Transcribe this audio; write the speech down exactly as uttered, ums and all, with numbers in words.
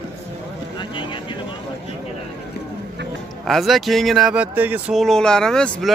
Azizlar, keyingi navbatdagi sovliqlarimiz bular.